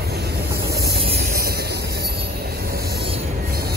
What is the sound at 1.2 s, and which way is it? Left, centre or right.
Train, right.